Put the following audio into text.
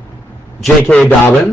J.K. Dobbins.